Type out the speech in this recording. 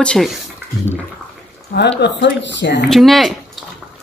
吃。那个好吃。真的。